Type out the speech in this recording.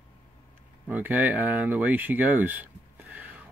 Okay, and away she goes.